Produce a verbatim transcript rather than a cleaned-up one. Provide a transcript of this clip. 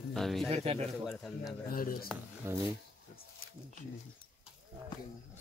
አሜን። አሜን።